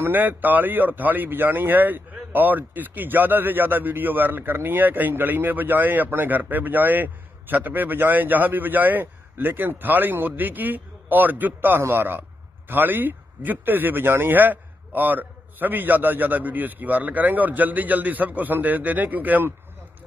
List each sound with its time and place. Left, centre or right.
0.0 s speech: right